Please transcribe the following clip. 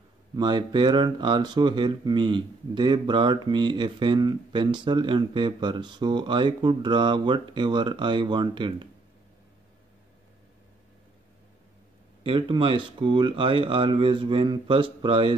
My parents also helped me. They brought me a pen, pencil and paper so I could draw whatever I wanted. At my school, I always win first prize.